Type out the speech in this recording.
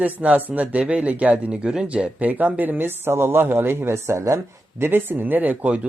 Esnasında deve ile geldiğini görünce Peygamberimiz sallallahu aleyhi ve sellem devesini nereye koyduğunu